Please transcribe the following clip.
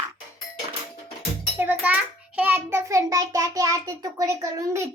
हे बघा, हे आता फ्रेंड बटाटे आता तुकडे करून घेते.